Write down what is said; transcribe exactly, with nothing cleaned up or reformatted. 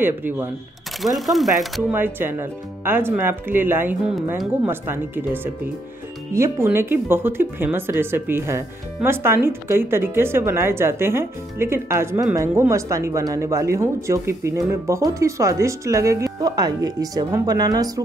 Everyone, welcome back to my channel. आज मैं आपके लिए लाई हूँ मैंगो मस्तानी की रेसिपी। ये पुणे की बहुत ही फेमस रेसिपी है। मस्तानी कई तरीके से बनाए जाते हैं, लेकिन आज मैं मैंगो मस्तानी बनाने वाली हूँ जो कि पीने में बहुत ही स्वादिष्ट लगेगी। तो आइए इसे अब हम बनाना शुरू।